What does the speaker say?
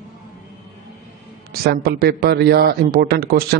Sample paper या important question.